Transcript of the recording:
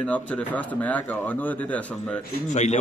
Op til det første mærke, og noget af det der, som ingen. Så I laver